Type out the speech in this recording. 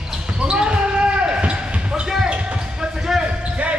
Okay, that's a game.